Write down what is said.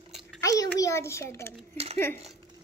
We already showed them.